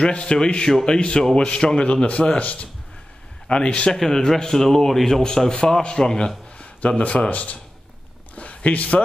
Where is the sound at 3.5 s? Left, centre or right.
Left.